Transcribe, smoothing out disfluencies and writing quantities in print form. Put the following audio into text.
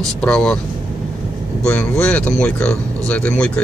Справа BMW, это мойка, за этой мойкой.